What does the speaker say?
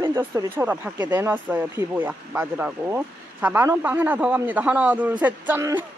챌린저 스토리 초라 밖에 내놨어요. 비보약 맞으라고. 자, 만원빵 하나 더 갑니다. 하나 둘 셋 짠!